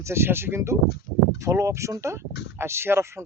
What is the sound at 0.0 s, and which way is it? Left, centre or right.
Speech, right.